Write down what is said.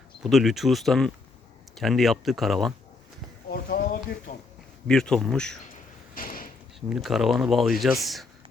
Bu da Lütfü Usta'nın kendi yaptığı karavan. Ortalama 1 ton. 1 tonmuş. Şimdi karavanı bağlayacağız.